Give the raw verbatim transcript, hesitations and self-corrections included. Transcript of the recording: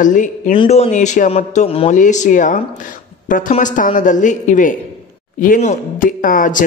ಅಲ್ಲಿ ಇಂಡೋನೇಷ್ಯಾ ಮತ್ತು ಮಲೇಷಿಯಾ ಪ್ರಥಮ ಸ್ಥಾನದಲ್ಲಿ ಇವೆ. ಏನು.